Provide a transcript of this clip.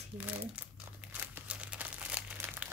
Here.